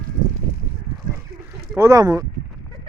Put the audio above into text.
O da mı?